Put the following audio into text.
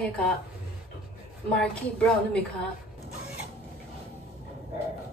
Kha Marquee brown ami kha.